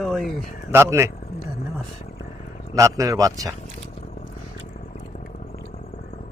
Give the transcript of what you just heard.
ওই দাঁতনে। মাছ। দাঁতনের বাচ্চা।